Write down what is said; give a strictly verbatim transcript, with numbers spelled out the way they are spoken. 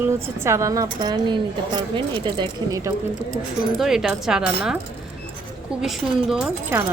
হচ্ছে চারানা, আপনারা নিয়ে নিতে পারবেন। এটা দেখেন, এটাও কিন্তু খুব সুন্দর, এটা চারানা, খুবই সুন্দর চারানা।